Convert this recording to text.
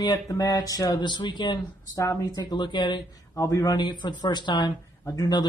Me at the match this weekend. Stop me, take a look at it. I'll be running it for the first time. I'll do another.